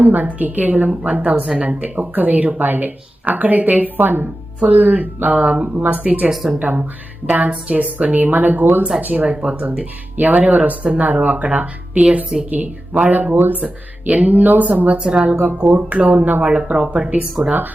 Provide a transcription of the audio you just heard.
మంత్కి కేవలం 1000 అంతే, ఒక్క 1000 రూపాయలే. అక్కడైతే ఫన్, ఫుల్ మస్తీ చేస్తుంటాము, డాన్స్ చేసుకుని మన గోల్స్ అచీవ్ అయిపోతుంది. ఎవరెవరు వస్తున్నారో అక్కడ టిఎఫ్సికి వాళ్ళ గోల్స్ ఎన్నో సంవత్సరాలుగా కోర్టులో ఉన్న వాళ్ళ ప్రాపర్టీస్ కూడా.